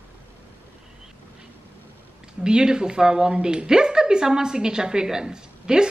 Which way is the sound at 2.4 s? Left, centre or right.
Centre.